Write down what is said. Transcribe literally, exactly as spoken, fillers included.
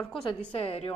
Qualcosa di serio.